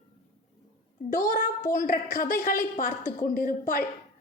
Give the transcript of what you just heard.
Dora போன்ற கதைகளை பார்த்து கொண்டிருப்பாள்.